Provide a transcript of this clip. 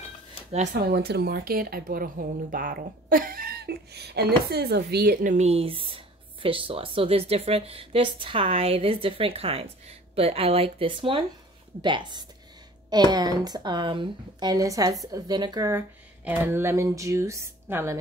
Last time I went to the market, I bought a whole new bottle. And this is a Vietnamese fish sauce. So there's Thai, there's different kinds. But I like this one best. And this has vinegar and lemon juice, not lemon.